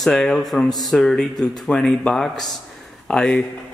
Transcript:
Sale from 30 to 20 bucks. I